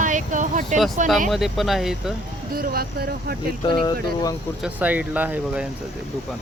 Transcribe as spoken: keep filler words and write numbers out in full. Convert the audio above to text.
एक हॉटेल पण आहे. स्वस्तामध्ये पण आहे इथं. दुर्वाकर हॉटेल पण इथं इकडे. दुर्वांकूरच्या साईडला आहे बघा यांचं ते दुकान.